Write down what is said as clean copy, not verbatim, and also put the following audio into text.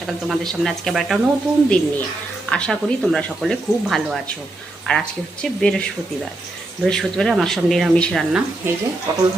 সকাল তোমাদের সামনে আজকে আবার একটা নতুন দিন নিয়ে। আশা করি তোমরা সকলে খুব ভালো আছো। আর আজকে হচ্ছে বৃহস্পতিবার। বৃহস্পতিবারে আমার সব নিরামিষ রান্না। এই যে পটল।